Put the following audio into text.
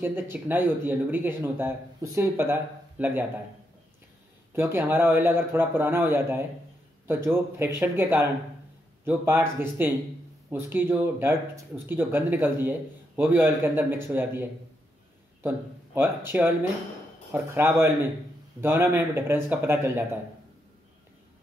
के अंदर चिकनाई होती है, लुब्रिकेशन होता है, उससे भी पता लग जाता है। क्योंकि हमारा ऑयल अगर थोड़ा पुराना हो जाता है तो जो फ्रिक्शन के कारण जो पार्ट्स घिसते हैं उसकी जो डर्ट, उसकी जो गंध निकलती है वो भी ऑयल के अंदर मिक्स हो जाती है। तो अच्छे ऑयल में और ख़राब ऑयल में दोनों में डिफरेंस का पता चल जाता है।